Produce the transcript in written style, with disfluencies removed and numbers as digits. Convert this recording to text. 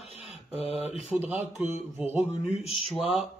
Il faudra que vos revenus soient